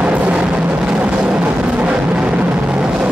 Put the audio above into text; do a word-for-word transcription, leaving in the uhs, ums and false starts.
(no speech)